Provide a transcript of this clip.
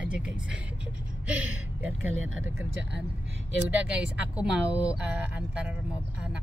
Aja guys, biar kalian ada kerjaan. Ya udah guys, aku mau antar mau anak.